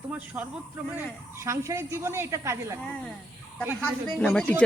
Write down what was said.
তোমার সর্বত্র মানে সাংসারিক জীবনে এটা কাজে লাগবে। তারপর হাজবেন্ড। আমার টিচার।